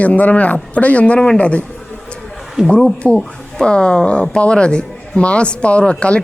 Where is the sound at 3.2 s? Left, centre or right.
Centre.